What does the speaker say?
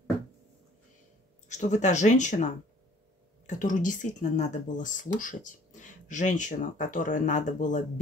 Что вы та женщина, которую действительно надо было слушать, женщину, которую надо было